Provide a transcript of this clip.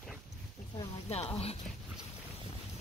That's why I'm like, no.